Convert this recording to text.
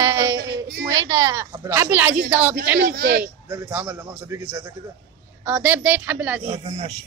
اسمه إيه ده؟ حب العزيز ده بيتعمل إزاي؟ ده بيتعمل لا مؤاخذة بيجي زي ده كده. ده بداية حب العزيز. ده الناشف.